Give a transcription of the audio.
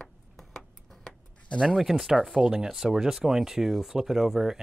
And then we can start folding it. So we're just going to flip it over